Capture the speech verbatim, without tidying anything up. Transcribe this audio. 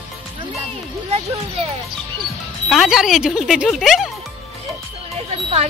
झूला झूल रहे हैं। कहाँ जा रही है झूलते झूलते?